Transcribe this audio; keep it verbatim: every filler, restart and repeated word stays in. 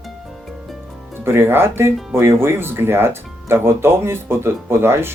Зберігати бойовий взгляд та готовність до подальших.